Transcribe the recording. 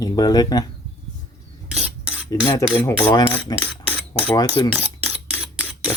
หินเบอร์เล็กนะ หินน่าจะเป็น600นะครับเนี่ย600ขึ้น